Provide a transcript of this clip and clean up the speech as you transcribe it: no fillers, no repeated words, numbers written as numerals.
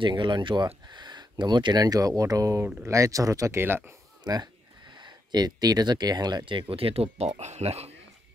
Cái lần chùa người muốn chỉ lần chùa ô tô lấy cho cái lại nè, chỉ đi được cái hàng lại chỉ có thể tôi bỏ nè.